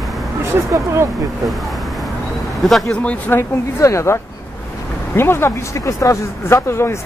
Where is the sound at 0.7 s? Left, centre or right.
Right.